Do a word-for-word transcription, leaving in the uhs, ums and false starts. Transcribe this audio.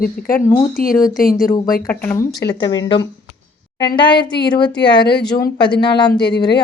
புதுப்பிக்க நூற்றி இருபத்தைந்து ரூபாய் கட்டணமும் செலுத்த வேண்டும். ரெண்டாயிரத்தி இருபத்தி ஆறு ஜூன் பதினாலாம் தேதி வரை.